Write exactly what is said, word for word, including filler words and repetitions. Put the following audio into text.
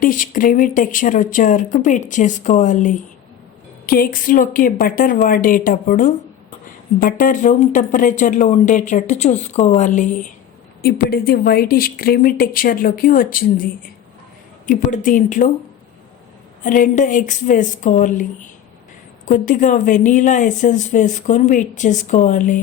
Creamy texture వచ్చే వరకు beat చేసుకోవాలి. కేక్స్లోకి బటర్ వాడేటప్పుడు బటర్ రూమ్ టెంపరేచర్లో ఉండేటట్టు చూసుకోవాలి. ఇప్పుడు ఇది వైటిష్ క్రీమీ టెక్స్చర్లోకి వచ్చింది. ఇప్పుడు దీంట్లో రెండు ఎగ్స్ వేసుకోవాలి. కొద్దిగా వెనీలా ఎసెన్స్ వేసుకొని బీట్ చేసుకోవాలి.